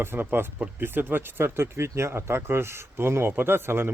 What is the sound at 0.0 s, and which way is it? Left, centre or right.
Speech, right.